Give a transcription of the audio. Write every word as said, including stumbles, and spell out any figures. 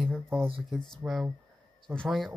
Event files for kids as well. So I'll try and get